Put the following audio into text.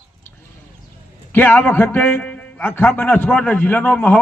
કે આ વખતે આખા બનાસકાંઠા જિલ્લાનો માહોલ.